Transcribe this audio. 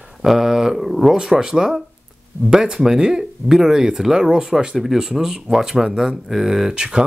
Rorschach'la Batman'i bir araya getirdiler. Rorschach da biliyorsunuz Watchmen'den çıkan.